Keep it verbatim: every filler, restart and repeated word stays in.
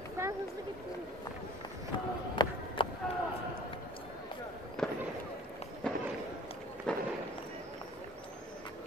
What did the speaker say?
Sen hızlı gittin.